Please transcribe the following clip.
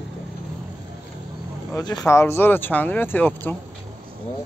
Оҷи, харбузора чанди мети оптом?